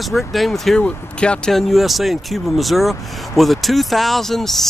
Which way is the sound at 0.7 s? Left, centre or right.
Centre.